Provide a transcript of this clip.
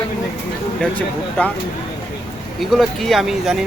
এটা হচ্ছে ভুট্টা। এগুলো কি আমি জানি।